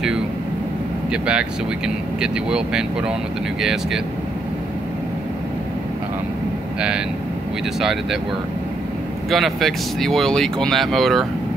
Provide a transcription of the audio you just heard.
To get back so we can get the oil pan put on with the new gasket. And we decided that we're gonna fix the oil leak on that motor.